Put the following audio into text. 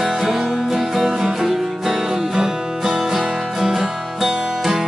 Coming for to carry me home.